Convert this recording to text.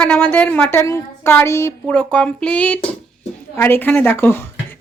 আমাদের mutton curry পুরো complete. আর এখানে দেখো।